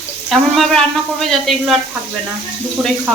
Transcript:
এমনভাবে রান্না করবে যাতে এগুলো আর থাকবে না, দুপুরে খাওয়া।